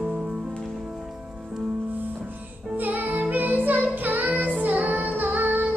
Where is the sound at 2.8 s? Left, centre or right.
Right.